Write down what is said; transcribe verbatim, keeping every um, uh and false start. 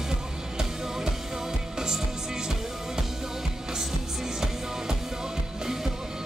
You don't, you don't need this disease. You don't, you don't need this disease. You don't, you don't, you don't.